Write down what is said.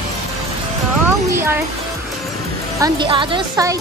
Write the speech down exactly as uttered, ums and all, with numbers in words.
So, we are on the other side.